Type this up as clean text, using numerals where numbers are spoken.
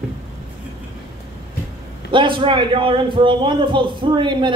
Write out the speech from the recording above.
That's right, y'all are in for a wonderful 3 minutes.